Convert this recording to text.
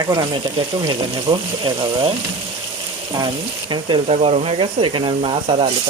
এখন আমি এটাকে একটু ভেজে নেব এভাবে। এখানে তেলটা গরম হয়ে গেছে, এখানে আমি মাছ আর আলুটা।